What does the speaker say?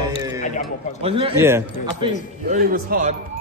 And you had more punch. But you know, I think it only was hard.